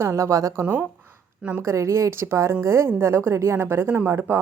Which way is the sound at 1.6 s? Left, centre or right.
Right.